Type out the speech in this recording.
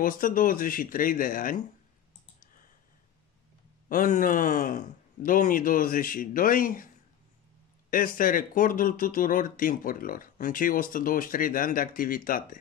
123 de ani, în 2022, este recordul tuturor timpurilor, în cei 123 de ani de activitate.